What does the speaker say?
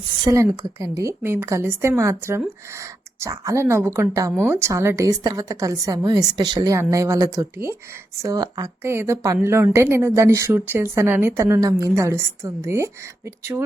అస్సలు అనుకోకండి. మేము కలిస్తే మాత్రం చాలా నవ్వుకుంటాము. చాలా డేస్ తర్వాత కలిసాము, ఎస్పెషల్లీ అన్నయ్య వాళ్ళతోటి. సో అక్క ఏదో పనిలో ఉంటే నేను దాన్ని షూట్ చేశానని తను నా మీద అరుస్తుంది. మీరు.